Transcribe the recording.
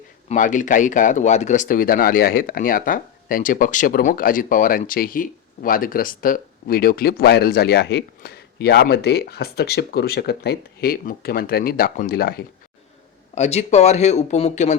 मागील काही काळात वादग्रस्त विधानं आली आहेत आणि आता त्यांचे पक्षप्रमुख अजित पवारांचेही वादग्रस्त video clip viral झाली आहे. यामध्ये हस्तक्षेप करू शकत नाहीत हे मुख्यमंत्र्यांनी दाखवून दिलं आहे. अजित पवार हे उपमुख्यमंत्री.